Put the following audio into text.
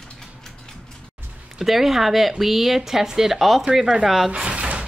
There you have it. We tested all three of our dogs.